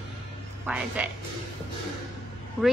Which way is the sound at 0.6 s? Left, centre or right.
Centre.